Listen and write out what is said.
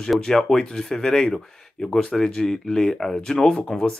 É o dia 8 de fevereiro. Eu gostaria de ler de novo com vocês.